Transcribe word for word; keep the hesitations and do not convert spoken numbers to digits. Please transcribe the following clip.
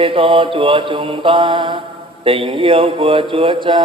Kitô Chúa chúng ta, tình yêu của Chúa Cha.